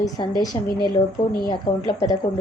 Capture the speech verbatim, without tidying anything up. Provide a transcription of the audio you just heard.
ఈ సందేశం వినేలోపు నీ అకౌంట్లో పదకొండు.